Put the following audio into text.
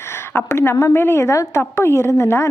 அப்படி நம்ம மேலே ஏதாவது தப்பு இருந்துன்னா.